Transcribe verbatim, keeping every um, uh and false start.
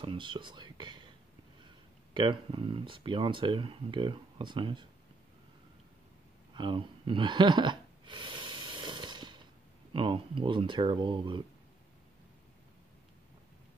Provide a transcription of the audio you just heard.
And it's just like, okay, it's Beyonce. Okay, that's nice. Oh. Well, it wasn't terrible, but.